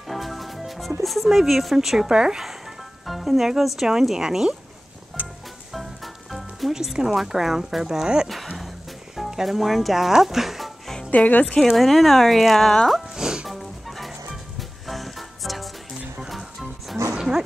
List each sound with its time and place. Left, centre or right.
0.1 s music: centre
1.0 s speech: centre
5.2 s music: right
6.7 s speech: centre
11.1 s speech: left
11.7 s speech: centre
13.1 s music: centre
13.5 s music: centre
17.1 s a sound: centre